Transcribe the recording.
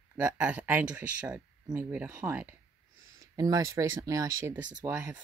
The angel has showed me where to hide. And most recently I shared this is why I have